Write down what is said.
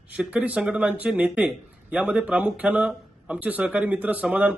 शेतकरी संघटनांचे नेते, यामध्ये प्रामुख्यानं आमचे सहकारी मित्र समाधान.